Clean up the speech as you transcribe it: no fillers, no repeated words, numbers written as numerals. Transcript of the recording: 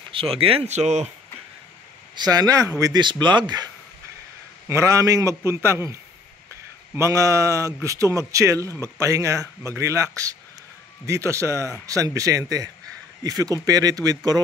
So again, so sana with this vlog, maraming magpuntang mga gusto mag-chill, magpahinga, mag-relax dito sa San Vicente. If you compare it with Coron,